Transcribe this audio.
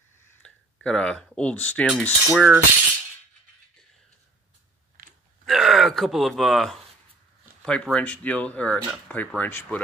Got a old Stanley square. A couple of pipe wrench deal, or not pipe wrench, but